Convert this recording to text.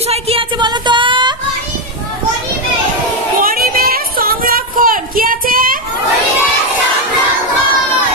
বিষয় কি আছে বলো তো? পরিবেশ সংরক্ষণ। কি আছে?